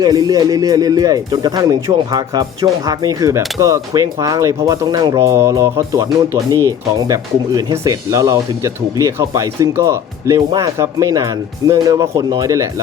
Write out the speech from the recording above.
อยๆเรื่อยๆเรื่อยๆเรื่อยๆจนกระทั่งถึงช่วงพักครับช่วงพักนี่คือแบบก็เคว้งคว้างเลยเพราะว่าต้องนั่งรอรอเขาตรวจนู่นตรวจนี่ของแบบกลุ่มอื่นให้เสร็จ แล้วเราถึงจะถูกเรียกเข้าไป ซึ่งก็เร็วมากครับไม่นานเนื่องด้วยว่าคนน้อยด้วยแหละ